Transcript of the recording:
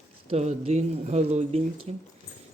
101 голубеньким.